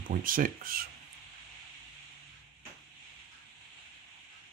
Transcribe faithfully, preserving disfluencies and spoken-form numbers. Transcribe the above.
Point six.